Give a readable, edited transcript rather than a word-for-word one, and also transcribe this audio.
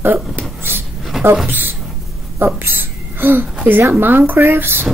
Ups, ups, ups. Is that Minecraft?